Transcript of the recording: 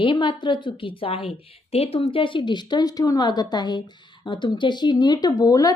हे मात्र चुकीचं आहे. ते तुमच्याशी डिस्टन्स ठेवून वागत आहे, तुमच्याशी नीट बोलत.